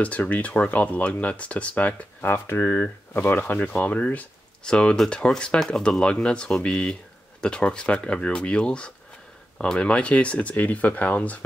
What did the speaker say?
Is to retorque all the lug nuts to spec after about 100 kilometers. So the torque spec of the lug nuts will be the torque spec of your wheels. In my case, it's 80 foot-pounds.